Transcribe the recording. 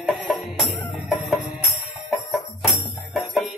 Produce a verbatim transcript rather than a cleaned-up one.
एक है। संत रवि।